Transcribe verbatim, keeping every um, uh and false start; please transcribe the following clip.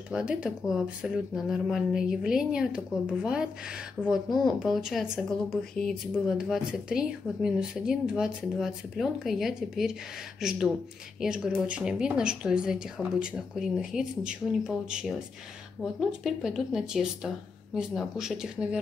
Плоды, такое абсолютно нормальное явление, такое бывает. Вот, но получается, голубых яиц было двадцать три, вот минус один, двадцать два цыпленка я теперь жду. Я же говорю, очень обидно, что из этих обычных куриных яиц ничего не получилось. Вот, ну теперь пойдут на тесто. Не знаю, кушать их, наверное,